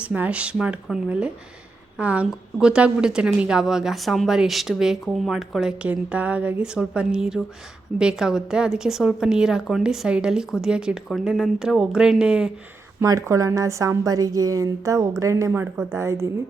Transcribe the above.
Smash ಮಾಡ್ಕೊಂಡ್ಮೇಲೆ ಗೊತ್ತಾಗ್ಬಿಡುತ್ತೆ ನಮಗೆ ಆವಾಗ ಸಾಂಬಾರು ಎಷ್ಟು ಬೇಕು ಮಾಡ್ಕೊಳ್ಳೋಕ್ಕೆ ಅಂತ. ಹಾಗಾಗಿ ಸ್ವಲ್ಪ ನೀರು ಬೇಕಾಗುತ್ತೆ. ಅದಕ್ಕೆ ಸ್ವಲ್ಪ ನೀರು ಹಾಕ್ಕೊಂಡು ಸೈಡಲ್ಲಿ ಕುದಿಯೋಕೆ ಇಟ್ಕೊಂಡೆ. ನಂತರ ಒಗ್ಗರಣೆ ಮಾಡ್ಕೊಳ್ಳೋಣ ಸಾಂಬಾರಿಗೆ ಅಂತ ಒಗ್ಗರಣೆ ಮಾಡ್ಕೊತಾ ಇದ್ದೀನಿ.